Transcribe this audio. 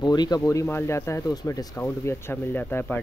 बोरी का बोरी माल जाता है तो उसमें डिस्काउंट भी अच्छा मिल जाता है।